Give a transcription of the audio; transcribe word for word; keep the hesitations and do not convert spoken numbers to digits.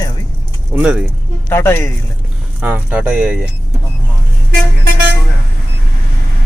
అవి? ఉన్నది. టాటా ఏ. టాటా ఏఐఏ. అమ్మా.